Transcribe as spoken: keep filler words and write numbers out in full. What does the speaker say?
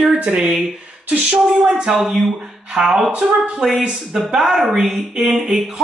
Here today to show you and tell you how to replace the battery in a car.